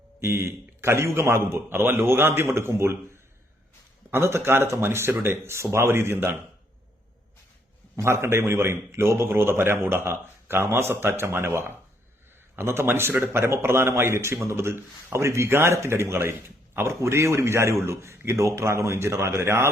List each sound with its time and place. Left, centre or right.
0.2 s a man's voice: right
4.1 s a man's voice: right
7.9 s a man's voice: right